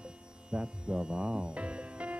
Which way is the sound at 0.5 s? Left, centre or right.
Right.